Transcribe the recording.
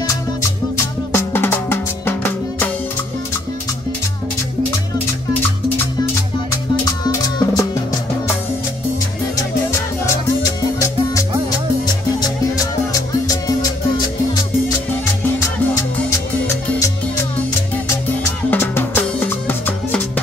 (no speech)